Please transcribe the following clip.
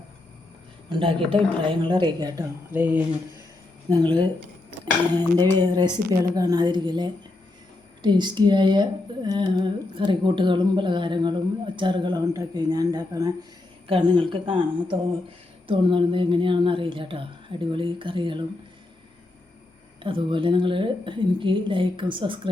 ഉണ്ടാക്കിയിട്ട് അഭിപ്രായങ്ങൾ അറിയിക്കുക കേട്ടോ. അത് നിങ്ങൾ എന്റെ റെസിപ്പികൾ കാണാതിരിക്കല്ലേ. ടേസ്റ്റിയായ കറിക്കൂട്ടുകളും പലഹാരങ്ങളും അച്ചാറുകളും ഉണ്ടാക്കി ഞാൻ ഉണ്ടാക്കണ നിങ്ങൾക്ക് കാണുമ്പോൾ തോന്നുന്നത് എങ്ങനെയാണെന്ന് അറിയില്ല കേട്ടോ. അടിപൊളി കറികളും അതുപോലെ നിങ്ങൾ എനിക്ക് ലൈക്കും സബ്സ്ക്രൈബ്.